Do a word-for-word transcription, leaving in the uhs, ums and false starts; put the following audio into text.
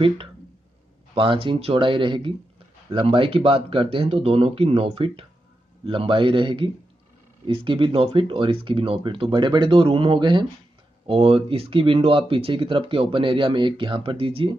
Feet पाँच inch चौड़ाई रहेगी। लंबाई की बात करते हैं तो दोनों की नौ फीट लंबाई रहेगी, इसकी भी नौ फीट और इसकी भी नौ फीट। तो बड़े बड़े दो रूम हो गए हैं। और इसकी विंडो आप पीछे की तरफ के ओपन एरिया में एक यहाँ पर दीजिए।